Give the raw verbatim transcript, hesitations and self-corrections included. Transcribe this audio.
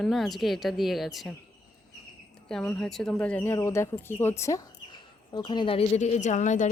জন্য আজকে এটা দিয়ে গেছে। কেমন হয়েছে তোমরা জানি। আর ও দেখো কি করছে ওখানে দাঁড়িয়ে দাঁড়িয়ে, এই জানলায় দাঁড়িয়ে।